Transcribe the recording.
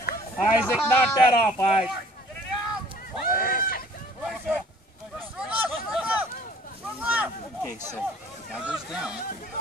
Isaac, knock that off, Isaac. Okay, so the guy goes down.